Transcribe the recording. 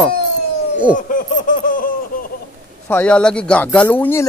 Saya lagi gagal unyin.